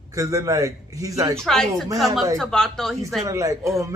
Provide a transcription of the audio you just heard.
Cause then like he's like, oh, man, tried to come up to Vato. He's like, oh.